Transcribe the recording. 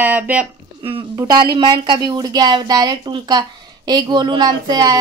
भुटाली man का भी उड़ गया है डायरेक्ट उनका एक गोलू नाम से आया।